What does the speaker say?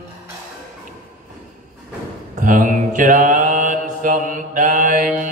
ខឹងច្រើនសំដែង។